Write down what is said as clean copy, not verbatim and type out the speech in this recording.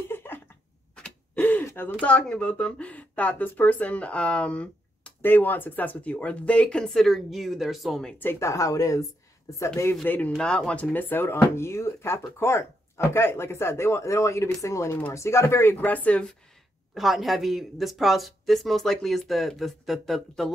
As I'm talking about them, that this person, they want success with you, or they consider you their soulmate. Take that how it is. They do not want to miss out on you, Capricorn. Okay, like I said, they don't want you to be single anymore. So you got a very aggressive, hot and heavy. This most likely is the